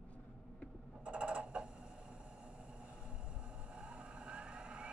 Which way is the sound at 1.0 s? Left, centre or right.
Right.